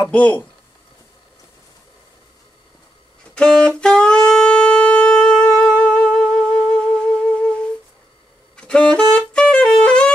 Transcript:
Boa.